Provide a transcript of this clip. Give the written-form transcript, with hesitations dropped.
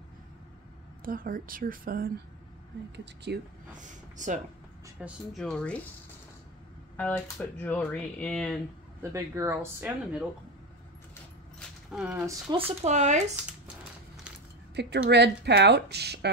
The hearts are fun. I think it's cute. So, she has some jewelry. I like to put jewelry in the big girls and the middle. School supplies. Picked a red pouch.